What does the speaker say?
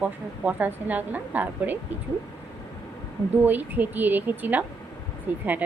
কষাতে লাগলাম। তারপরে কিছু দই ফেটিয়ে রেখেছিলাম, সেই ফেটা।